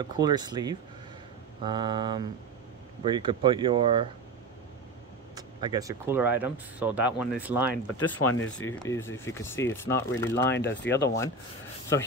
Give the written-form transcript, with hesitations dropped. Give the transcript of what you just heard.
A cooler sleeve where you could put your, I guess, your cooler items. So that one is lined, but this one is if you can see, it's not really lined as the other one. So.